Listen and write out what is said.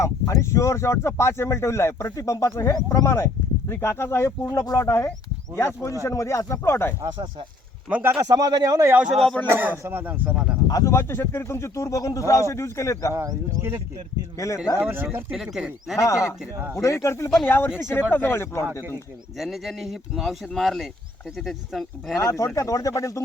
आणि sure शॉटचं 5 ml ठेवलेलं आहे. प्रतिपंपाचं हे प्रमाण आहे. तरी काकाचा हे पूर्ण प्लॉट आहे, याच पोझिशन मध्ये आजचा प्लॉट आहे. असाच आहे. मग काका, समाधानी हो ना या औषध वापरल्यामुळे? समाधान, समाधान. आजूबाजूचे शेतकरी तुमची तूर बघून दुसरं औषध यूज केलेत का? यूज केलेत की. केलेत ना? यावर्षी करतील की पुढे. नाही, केलेत, केलेत. पुढेही करतील, पण या वर्षी केलेत ना जवळ प्लॉट ते तुमचे? ज्यांनी ज्यांनी हे औषध मारले त्याचे त्याचे भयानक थोडक्यात वडते पाटील.